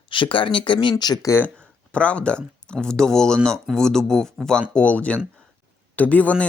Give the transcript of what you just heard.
Шикарні камінчики, правда? Вдоволено видобув Ван Олдін. Тобі вони